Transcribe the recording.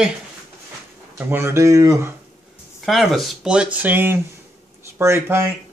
I'm going to do kind of a split seam spray paint.